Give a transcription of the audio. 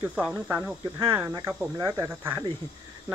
ถึง 36.5 นะครับผมแล้วแต่สถานี